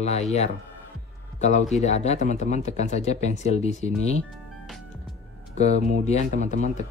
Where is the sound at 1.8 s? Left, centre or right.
Left.